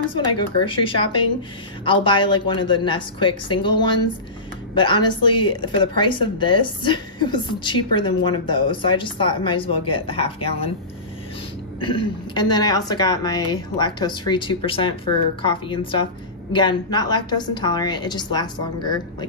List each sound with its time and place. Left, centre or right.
0.1 s a woman's voice: centre
4.7 s speech: centre
11.8 s a woman's voice: centre